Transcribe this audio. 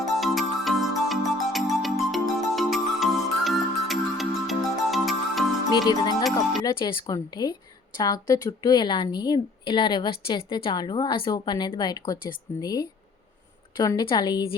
మీరు ఈ విధంగా కప్పుల్లో చేసుకుంటే చాకుతో చుట్టూ ఇలా రివర్స్ చేస్తే చాలు, ఆ సోప్ అనేది బయటకు వచ్చేస్తుంది. చూడండి, చాలా ఈజీ.